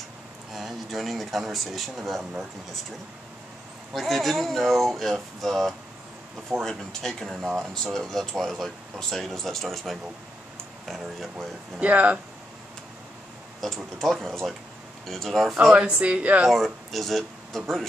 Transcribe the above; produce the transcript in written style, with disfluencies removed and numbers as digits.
Are you joining the conversation about American history? Like, they didn't know if the fort had been taken or not, and so that's why I was like, oh, say, does that Star-Spangled Banner yet wave? You know? Yeah. That's what they're talking about. I was like, is it our flag? Oh, I see, yeah. Or is it the British?